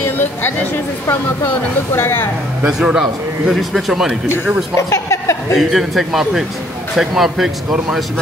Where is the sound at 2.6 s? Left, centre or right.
Centre.